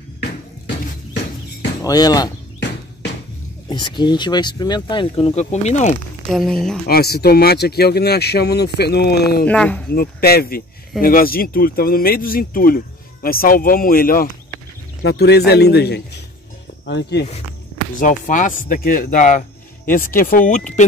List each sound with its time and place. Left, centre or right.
1.8 s speech: centre
3.6 s speech: centre
6.3 s speech: centre
6.9 s speech: left
9.5 s speech: centre
9.9 s speech: left
17.9 s speech: left